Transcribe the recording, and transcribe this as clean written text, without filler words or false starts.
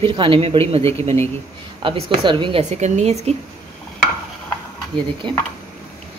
फिर खाने में बड़ी मज़े की बनेगी। अब इसको सर्विंग ऐसे करनी है इसकी, ये देखें।